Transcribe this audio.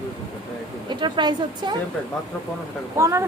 এটার প্রাইস হচ্ছে same price, মাত্র 1500 টাকা।